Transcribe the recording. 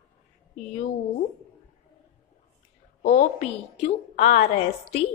U O P Q R S T.